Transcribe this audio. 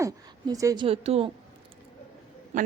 নিচে যেহেতু।